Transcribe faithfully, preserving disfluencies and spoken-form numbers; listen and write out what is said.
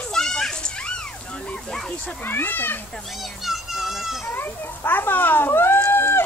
Y aquí ya comió también esta mañana. ¡Vamos!